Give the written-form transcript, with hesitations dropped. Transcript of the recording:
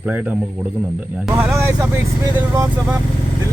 ആയിട്ട് നമുക്ക് കൊടുക്കുന്നുണ്ട്. ഞാൻ ഹലോ ഗൈസ്, അപ്പോൾ it's me Dil vlogs. അപ്പം.